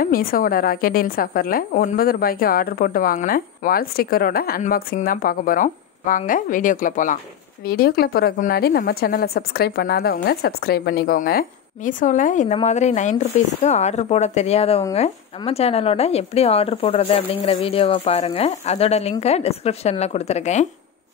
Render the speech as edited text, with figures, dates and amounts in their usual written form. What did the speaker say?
மீஷோவோட rocket deals ஆஃபரில் 9 ரூபாய்க்கு order போட்டு வாங்கின வால் ஸ்டிக்கரோட அன்பாக்சிங் தான் பார்க்க போகிறோம். வாங்க வீடியோக்குள்ளே போகலாம். வீடியோக்குள்ளே போகிறதுக்கு முன்னாடி நம்ம சேனலை சப்ஸ்கிரைப் பண்ணாதவங்க சப்ஸ்கிரைப் பண்ணிக்கோங்க. மீஷோவில் இந்த மாதிரி 9 ருபீஸ்க்கு ஆர்டர் போட தெரியாதவங்க நம்ம சேனலோட எப்படி ஆர்டர் போடுறது அப்படிங்கிற வீடியோவை பாருங்கள். அதோட லிங்கை டிஸ்கிரிப்ஷனில் கொடுத்துருக்கேன்.